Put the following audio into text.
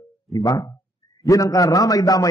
Diba? Yan ang karamay-damay.